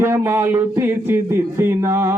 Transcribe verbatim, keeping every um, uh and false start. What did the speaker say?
ఉద్యమాలు తీర్చిదిద్దిన.